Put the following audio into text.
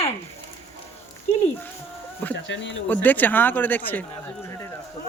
ও দেখছে, হাঁ করে দেখছে।